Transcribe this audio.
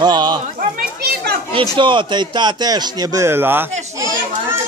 O. I tutaj ta też nie była.